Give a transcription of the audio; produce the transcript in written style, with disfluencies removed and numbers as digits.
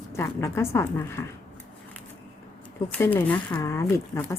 จับแล้วก็สอดมาค่ะ ทุกเส้นเลยนะคะ บิดแล้วก็